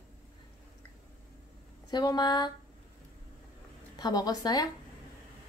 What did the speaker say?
새봄아, 다 먹었어요?